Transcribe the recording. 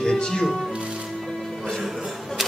Hetî yo.